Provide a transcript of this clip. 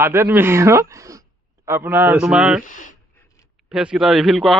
100 মিলিয়নত আপোনাৰ তোমাৰ ফেচকেইটা ৰিভিল কৰা।